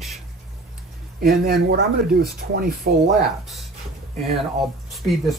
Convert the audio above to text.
And then what I'm going to do is 20 full laps, and I'll speed this